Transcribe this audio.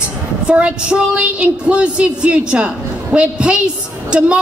For a truly inclusive future where peace, democracy.